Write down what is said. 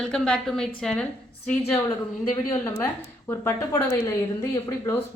Welcome back to my channel Sreeja உலகம். இந்த வீடியோவில் நம்ம ஒரு பட்டு புடவையில் இருந்து எப்படி ப்ளவுஸ்